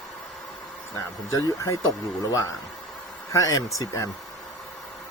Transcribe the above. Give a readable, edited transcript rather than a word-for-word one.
ผมจะให้ตกอยู่ระหว่าง 5 แอมป์ 10 แอมป์